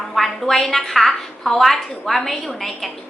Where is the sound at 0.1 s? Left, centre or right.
Centre.